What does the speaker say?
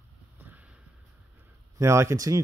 Now I continue